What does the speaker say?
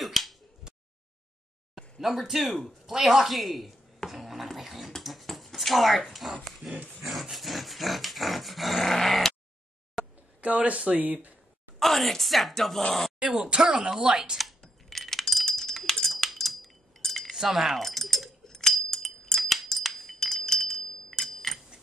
Number 2, play hockey. Score! Go to sleep. Unacceptable! It will turn on the light. Somehow.